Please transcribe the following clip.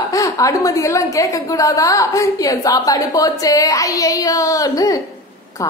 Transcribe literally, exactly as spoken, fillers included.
அனுமதி எல்லாம் கேட்க கூடாதா? என் சாப்பாடு போச்சே ஐயையோன்னு.